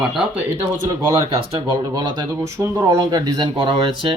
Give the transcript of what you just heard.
তো এটা হচ্ছিল গলার কাজটা, গলাতে খুব সুন্দর অলংকার ডিজাইন করা হয়েছে।